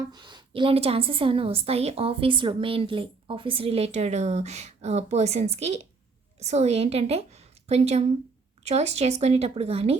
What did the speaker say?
ఇలాంటి ఛాన్సెస్ ఏమైనా వస్తాయి ఆఫీస్లో, mainly office related పర్సన్స్కి. సో ఏంటంటే కొంచెం చాయిస్ చేసుకునేటప్పుడు కానీ.